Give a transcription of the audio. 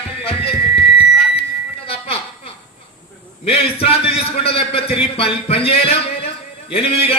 పనిచేసి విశ్రాంతి తీసుకుంటే తప్ప, మేము విశ్రాంతి తీసుకుంటే తప్ప తిరిగి పని చేయలేం. 8.